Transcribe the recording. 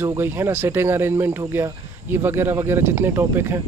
हो गई है ना, सेटिंग अरेंजमेंट हो गया, ये वगैरह वगैरह जितने टॉपिक हैं।